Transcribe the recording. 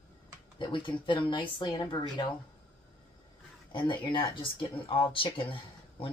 that we can fit them nicely in a burrito and that you're not just getting all chicken when